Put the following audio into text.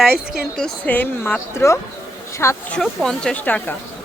Price কিন্তু same, মাত্র 750 টাকা।